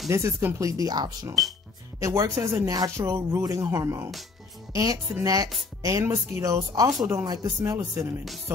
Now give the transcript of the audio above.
This is completely optional. It works as a natural rooting hormone. Ants, gnats, and mosquitoes also don't like the smell of cinnamon, so